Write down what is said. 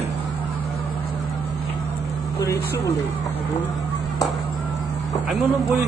আমি মনে বই।